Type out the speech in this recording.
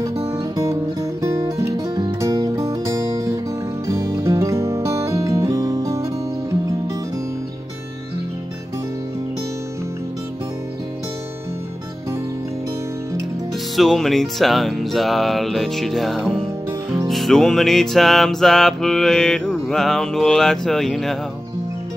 So many times I let you down, so many times I played around. Well, I tell you now,